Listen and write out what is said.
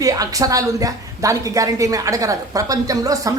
అక్షరాలు ఉందా? దానికి గ్యారంటీ మేము అడగరాదు. ప్రపంచంలో.